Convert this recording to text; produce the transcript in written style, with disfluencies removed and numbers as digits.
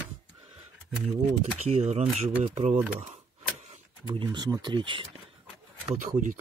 У него вот такие оранжевые провода. Будем смотреть, подходит.